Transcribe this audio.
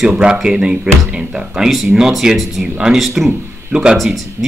Your bracket, then you press enter. Can you see not yet due? And it's true. Look at it.